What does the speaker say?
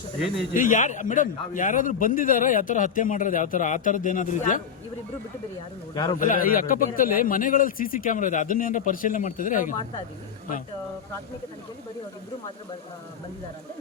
ಯಾರು ಮೇಡಮ್, ಯಾರಾದ್ರೂ ಬಂದಿದಾರ? ಯಾವ ತರ ಹತ್ಯೆ ಮಾಡಿರೋದು, ಯಾವ ತರ, ಆ ಥರದ್ದು ಏನಾದ್ರು ಇದೆಯಾ? ಇವರಿಬ್ರು ಬಿಟ್ಟು ಬೇರೆ ಯಾರು ನೋಡಿ ಅಲ್ಲ, ಈ ಅಕ್ಕಪಕ್ಕದಲ್ಲಿ ಮನೆಗಳಲ್ಲಿ ಸಿಸಿ ಕ್ಯಾಮ್ರಾ ಇದೆ, ಅದನ್ನ ಏನಾರ ಪರಿಶೀಲನೆ ಮಾಡ್ತಿದ್ರೆ ಹೇಗೆ? ಮಾಡ್ತಾ ಇದೀವಿ. ಬಟ್ ಪ್ರಾಥಮಿಕ ತನಿಖೆಯಲ್ಲಿ ಬರೀ ಅವರಿಬ್ರು ಮಾತ್ರ ಬಂದಿದ್ದಾರೆ ಅಂತ.